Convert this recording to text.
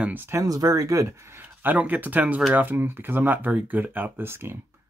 10's very good. I don't get to 10s very often because I'm not very good at this game.